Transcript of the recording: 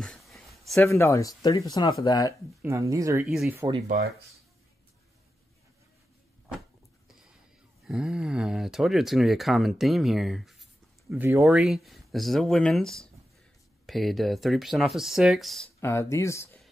$7, 30% off of that. These are easy 40 bucks. I told you it's going to be a common theme here. Vuori, this is a women's. Paid 30% off of 6. These